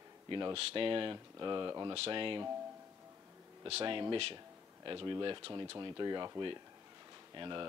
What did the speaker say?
You know, staying on the same mission as we left 2023 off with, and